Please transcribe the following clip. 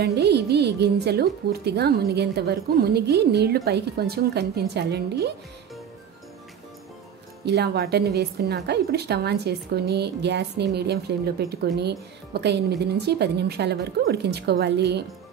అండి, ఇవి గింజలు పూర్తిగా మునిగేంత వరకు మునిగి నీళ్లు పైకి కొంచెం కనిపించాలండి. ఇలా వాటర్ని వేసుకున్నాక ఇప్పుడు స్టవ్ ఆన్ చేసుకొని గ్యాస్ని మీడియం ఫ్లేమ్లో పెట్టుకొని ఒక 8 నుంచి 10 నిమిషాల వరకు ఉడికించుకోవాలి.